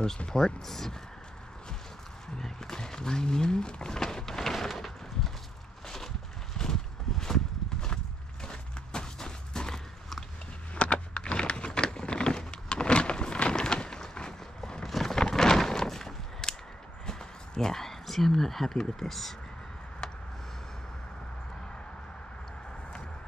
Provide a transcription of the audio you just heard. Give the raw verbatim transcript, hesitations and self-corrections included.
Close the ports. I gotta get the line in. Yeah, see, I'm not happy with this.